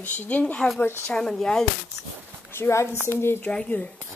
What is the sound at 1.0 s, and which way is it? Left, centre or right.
Speech, centre.